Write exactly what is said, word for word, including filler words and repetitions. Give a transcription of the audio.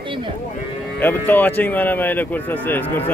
Ya bitta oching mana, mayli ko'rsatsangiz, ko'rsat.